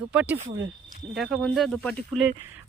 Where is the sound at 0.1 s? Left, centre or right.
Centre.